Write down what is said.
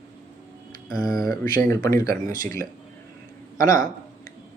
விஷயங்கள் பண்ணியிருக்கார் மியூசிக்கில். ஆனால்